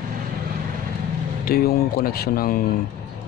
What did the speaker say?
Ito yung connection ng